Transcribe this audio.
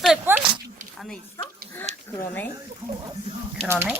예뻐? 안에 있어? 그러네. 그러네.